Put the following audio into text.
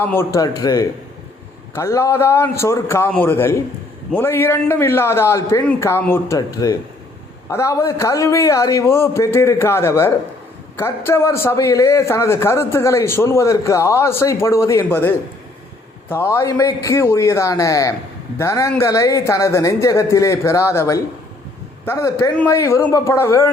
காமுற்றற்று. கல்லாதான் சொற் காமுறுதல், முலை இரண்டும் இல்லாதால் பெண் காமுற்றற்று. அதாவது கல்வி அறிவு பெற்றிருக்காதவர் கற்றவர் சபையிலே தனது கருத்துக்களை சொல்வதற்கு ஆசைப்படுவது என்பது தாய்மைக்கு உரியதான தனங்களை தனது நெஞ்சகத்திலே பெறாதவள் தனது பெண்மை விரும்பப்பட வேண்டும்.